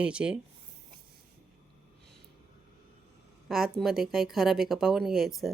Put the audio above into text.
घ्यायचे. आतमध्ये काही खराब आहे का पाहून घ्यायचं.